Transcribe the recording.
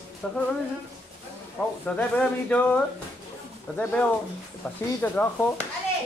Trabajalo con ese. Vamos, trata de pegar, amiguito. Trata de pegar. Despacito, trabajo.